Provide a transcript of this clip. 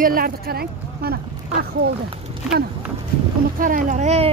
Yo'llarni qarang, mana ahvolda. Mana buni qaranglar.